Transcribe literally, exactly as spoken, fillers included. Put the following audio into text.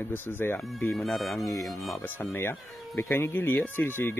गोसो जाया, बेमोन आरो आंनि माबा साननाया। बेखायनो गेलेयो सिरि सिरि।